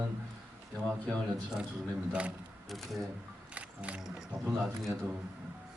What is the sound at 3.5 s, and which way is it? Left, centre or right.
Music, centre.